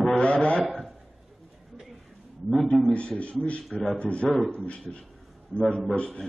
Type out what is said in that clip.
Koyarak bu dini seçmiş, pratize etmiştir. Bunlar basit.